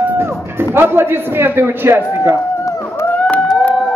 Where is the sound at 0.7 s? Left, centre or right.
Right.